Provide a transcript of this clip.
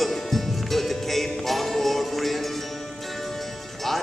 He put the cape on, wore grins. Tried.